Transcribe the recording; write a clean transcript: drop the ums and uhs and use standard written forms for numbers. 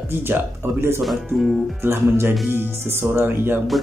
Bijak apabila seorang tu telah menjadi seseorang yang.